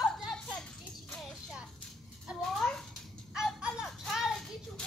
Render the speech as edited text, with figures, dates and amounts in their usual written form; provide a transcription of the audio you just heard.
I'm not trying to get you headshot. You are? I'm not trying to get you.